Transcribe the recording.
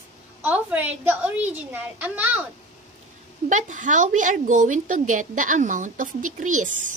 Over the original amount. But how we are going to get the amount of decrease?